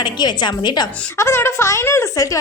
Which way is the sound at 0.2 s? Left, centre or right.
Left.